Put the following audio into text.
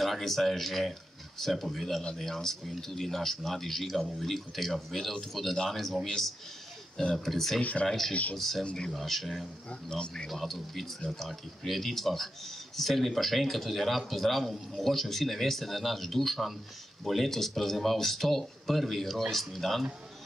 Dragica je že vse povedala dejansko in tudi naš mladi Žiga bo veliko tega povedal, tako da danes bom jaz precej krajši, kot sem drugače imam navado biti na takih prireditvah. Sicer bi pa še enkrat tudi rad pozdravil, mogoče vsi ne veste, da naš Dušan bo letos praznoval 101. rojstni dan.